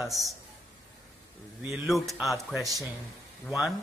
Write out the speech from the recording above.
We looked at question 1.